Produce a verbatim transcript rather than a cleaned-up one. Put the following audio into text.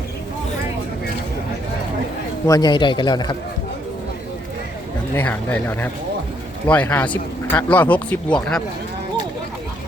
งัวใหญ่ได้กันแล้วนะครับ ในห่างได้แล้วนะครับ ร้อยห้าสิบร้อยหกสิบบวกนะครับ